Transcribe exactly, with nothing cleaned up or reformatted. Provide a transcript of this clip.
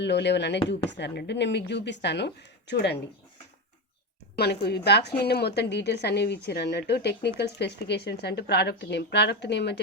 లో లెవెల్ అనేది చూపిస్తారు అన్నట్టు. నేను మీకు చూపిస్తాను చూడండి. మనకు ఈ బాక్స్ మీద మొత్తం డీటెయిల్స్ అనేవి ఇచ్చారు అన్నట్టు. టెక్నికల్ స్పెసిఫికేషన్స్ అంటే product name, product name.